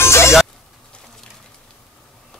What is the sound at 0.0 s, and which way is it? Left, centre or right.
Music, left.